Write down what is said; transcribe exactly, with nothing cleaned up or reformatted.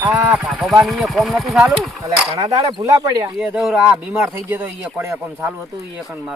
આ કાકોબાની એ કોમ નતું ચાલુ. એટલે ઘણા દાડે ભૂલા પડ્યા. એ દોર આ બીમાર થઈ ગયો તો એ કોડે કોમ ચાલુ હતું એ કણ.